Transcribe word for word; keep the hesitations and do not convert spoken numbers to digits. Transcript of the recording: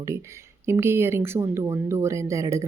ನೋಡಿ. ನಿಮಗೆ ಇಯರಿಂಗ್ಸು ಒಂದು ಒಂದೂವರೆಯಿಂದ ಎರಡು.